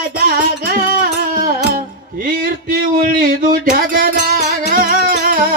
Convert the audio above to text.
ಕೀರ್ತಿ ಉಳಿದು ಜಗದಾಗ.